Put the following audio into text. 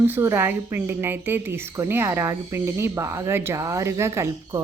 రాగి పిండిని అయితే తీసుకొని ఆ రాగి పిండిని బాగా జారుగా కలుపుకోవాలి.